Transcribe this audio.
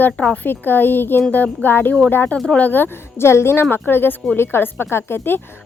Traffic, ಈಗಿಂದ ಗಾಡಿ ಓಡಾಟದ್ರೊಳಗೆ ಜಲ್ದಿನ ಮಕ್ಕಳಿಗೆ ಸ್ಕೂಲಿಗೆ ಕಳಿಸ್ಬೇಕಾಕೈತಿ.